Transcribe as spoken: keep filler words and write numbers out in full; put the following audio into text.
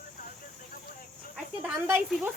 আজকে ধান দাইছি।